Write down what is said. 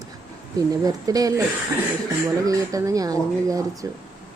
പിന്നെ ബർത്ത്ഡേ അല്ലേ, ഇഷ്ടം പോലെ ചെയ്യട്ടെന്ന് ഞാനും വിചാരിച്ചു.